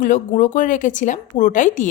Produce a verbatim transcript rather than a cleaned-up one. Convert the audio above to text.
গুঁড়ো করে রেখেছিলাম পুরোটাই দিয়ে।